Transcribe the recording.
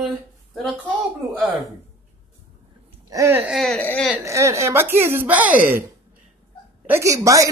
That I call Blue Ivory. And my kids is bad. They keep biting.